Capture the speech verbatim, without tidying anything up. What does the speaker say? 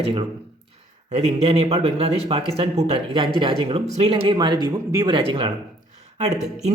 രാജ്യങ്ങളും. അതായത് ഇന്ത്യ, നേപ്പാൾ, ബംഗ്ലാദേശ്, പാകിസ്ഥാൻ, ഭൂട്ടാൻ, ഇത് അഞ്ച് രാജ്യങ്ങളും ശ്രീലങ്കയും മാലദ്വീപും ദ്വീപ് രാജ്യങ്ങളാണ്. അടുത്ത്.